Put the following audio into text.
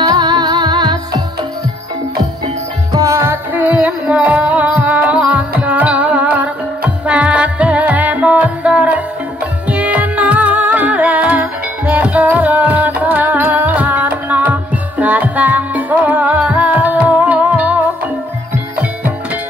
Koti mundur, pate mundur, nyenora teturutana katang.